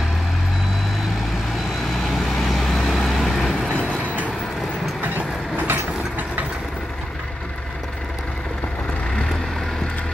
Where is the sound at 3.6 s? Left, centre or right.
Left.